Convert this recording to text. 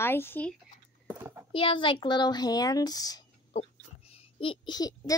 He has like little hands. Oh,